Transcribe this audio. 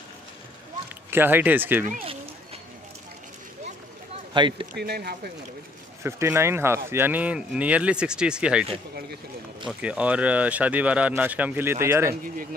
क्या हाइट है इसकी अभी? हाइट 59 हाफ है। 59 हाफ, यानी नियरली 60 इसकी हाइट है। पकड़ के चलो। ओके, और शादी बारात नाच काम के लिए तैयार है?